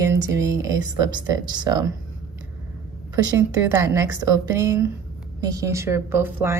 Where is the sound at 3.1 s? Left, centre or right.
Centre.